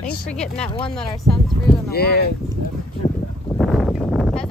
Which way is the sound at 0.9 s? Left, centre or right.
Centre.